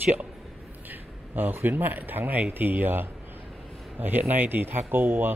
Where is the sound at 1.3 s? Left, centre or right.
Right.